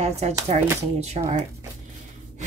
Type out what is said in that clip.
Have Sagittarius in your chart.